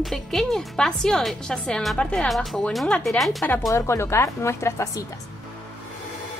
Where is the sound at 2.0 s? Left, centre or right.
Centre.